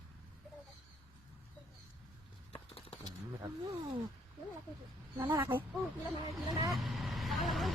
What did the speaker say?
ครับ น้องน่ารักไหม โอ้มีแล้วนะมีแล้วนะ